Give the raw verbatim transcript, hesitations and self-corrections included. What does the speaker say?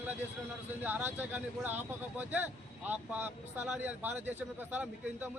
బంగ్లాదేశ్లో నడుస్తుంది అరాచకాన్ని కూడా ఆపకపోతే ఆ ప- స్థలాన్ని, అది భారతదేశం యొక్క స్థలం. మీకు ఇంత.